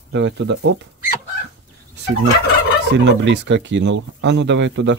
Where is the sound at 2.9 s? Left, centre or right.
Right.